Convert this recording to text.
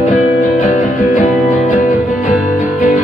(no speech)